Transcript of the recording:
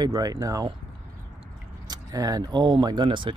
Right now, and oh my goodness, it